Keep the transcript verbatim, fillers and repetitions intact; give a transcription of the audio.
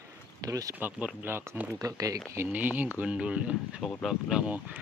Terus spakbor belakang juga kayak gini, gundul spakbor belakang udah mau.